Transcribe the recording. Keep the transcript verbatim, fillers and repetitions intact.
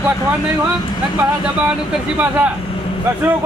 ગોઠવા નહીં હો, નક પાછા દબાવવાનું કરશી પાછા. કશું.